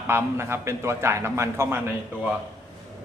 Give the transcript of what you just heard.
ปั๊มนะครับ เป็นตัวจ่ายน้ำมันเข้ามาในตัว